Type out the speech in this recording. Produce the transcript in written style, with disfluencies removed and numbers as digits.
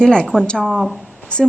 ที่หลายคนชอบ ซึ่ง